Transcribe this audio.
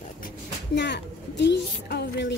Now, these are really